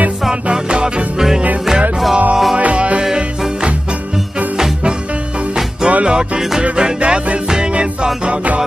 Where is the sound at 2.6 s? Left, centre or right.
Right.